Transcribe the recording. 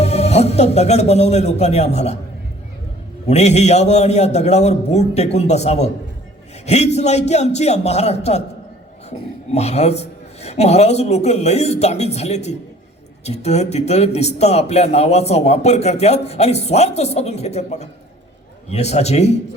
फक्त दगड बनवले लोकांनी आम्हाला. कुणीही यावं आणि या दगडावर बूट टेकून बसावं, हीच लायकी आमची या महाराष्ट्रात. महाराज, महाराज, लोक लईच डांबीत झाले ती. जिथं तिथं दिसता आपल्या नावाचा वापर करत्यात आणि स्वार्थ साधून घेत्यात बघा. येसाजी.